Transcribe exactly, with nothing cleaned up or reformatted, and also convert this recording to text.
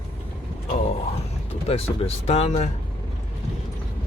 O, tutaj sobie stanę.